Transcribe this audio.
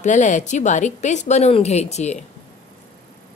आपल्याला याची बारीक पेस्ट बनवून घ्यायची आहे.